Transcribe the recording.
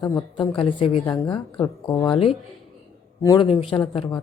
మొత్తం కలిసే విధంగా కలుపుకోవాలి. 3 నిమిషాల తర్వాత.